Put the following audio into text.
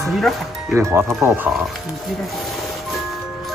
有点滑，有点滑，怕爆爬。有点滑。